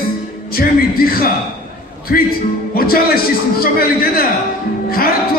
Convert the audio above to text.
ჩემი დიხა, თვით ოჯალეშის მშობელი დედა.